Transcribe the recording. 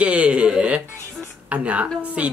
ก๋ อันเนี้ยซี